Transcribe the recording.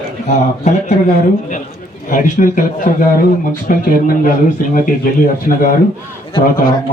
Collector గారు, additional collector గారు, municipal chairman గారు శ్రీమతి జల్లి అర్చన గారు, తర్వాత.